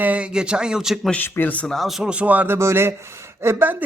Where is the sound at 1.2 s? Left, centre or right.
Left.